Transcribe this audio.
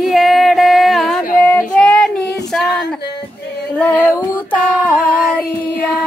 एड़े बेबे निशान ले उतारिया।